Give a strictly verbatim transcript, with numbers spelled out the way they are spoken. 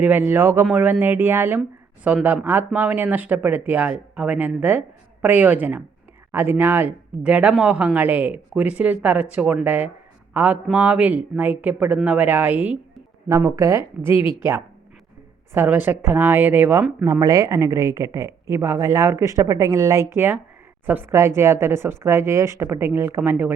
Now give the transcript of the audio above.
ഒരുവൻ ലോകം മുഴുവൻ നേടിയാലും സ്വന്തം ആത്മാവിനെ നഷ്ടപ്പെടുത്തിയാൽ അവനെന്ത് പ്രയോജനം? അതിനാൽ ജഡമോഹങ്ങളെ കുരിശിൽ തറച്ചുകൊണ്ട് ആത്മാവിൽ നയിക്കപ്പെടുന്നവരായി നമുക്ക് ജീവിക്കാം. സർവശക്തനായ ദൈവം നമ്മളെ അനുഗ്രഹിക്കട്ടെ. ഈ ഭാഗം എല്ലാവർക്കും ഇഷ്ടപ്പെട്ടെങ്കിൽ ലൈക്ക് ചെയ്യുക, സബ്സ്ക്രൈബ് ചെയ്യാത്തവർ സബ്സ്ക്രൈബ് ചെയ്യുക, ഇഷ്ടപ്പെട്ടെങ്കിൽ കമൻറ്റുകൾ.